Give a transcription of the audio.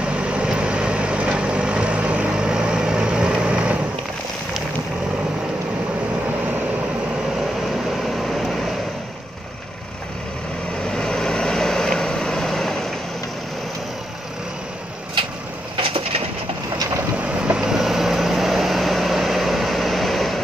(no speech)